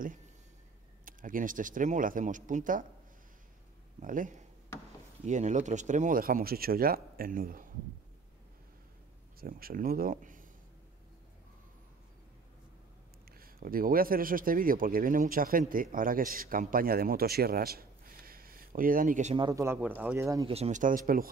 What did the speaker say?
¿Vale? Aquí en este extremo le hacemos punta, ¿vale? Y en el otro extremo dejamos hecho ya el nudo. Hacemos el nudo. Os digo, voy a hacer eso este vídeo porque viene mucha gente, ahora que es campaña de motosierras. Oye, Dani, que se me ha roto la cuerda. Oye, Dani, que se me está despelujando.